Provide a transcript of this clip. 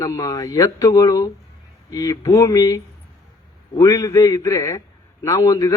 ನಮ್ಮ ಎತ್ತುಗಳು, ಈ ಭೂಮಿ ಉಳಿಲದೆ ಇದ್ರೆ ನಾವು ಒಂದು.